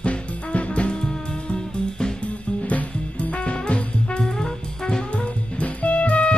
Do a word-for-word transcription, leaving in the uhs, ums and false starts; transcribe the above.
(no speech)